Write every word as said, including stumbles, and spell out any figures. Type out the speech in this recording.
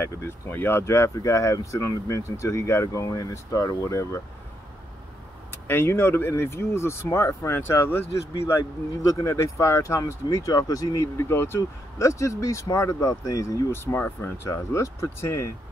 At this point. Y'all draft a guy, have him sit on the bench until he got to go in and start or whatever. And you know, and if you was a smart franchise, let's just be like, you looking at they fired Thomas Dimitroff because he needed to go too. Let's just be smart about things, and you a smart franchise. Let's pretend.